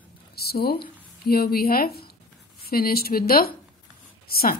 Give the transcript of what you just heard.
So here we have finished with the sun.